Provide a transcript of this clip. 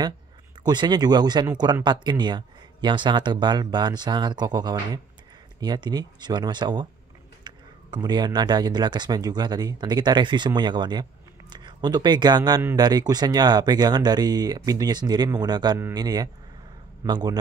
Kusennya juga kusen ukuran 4 in ya, yang sangat tebal, bahan sangat kokoh kawan ya. Lihat ini, subhanallah, Masya Allah. Kemudian ada jendela casement juga tadi. Nanti kita review semuanya kawan ya. Untuk pegangan dari kusennya, pegangan dari pintunya sendiri menggunakan ini ya,